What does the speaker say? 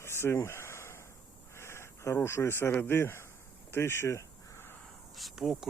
Всім хорошої середи, тиші, спокою.